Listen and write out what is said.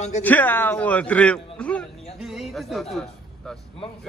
Ya, wah, trip. Itu tuh.